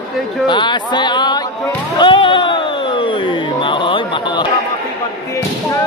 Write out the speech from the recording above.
ប៉ាសេឲ្យអើយមកហើយមកហើយ។